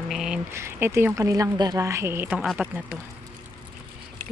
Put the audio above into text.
Ito yung kanilang garahe. Itong apat na to.